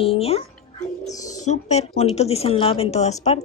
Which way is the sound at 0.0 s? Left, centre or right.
Centre.